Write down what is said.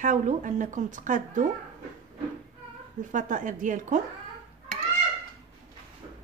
حاولوا انكم تقادوا الفطائر ديالكم.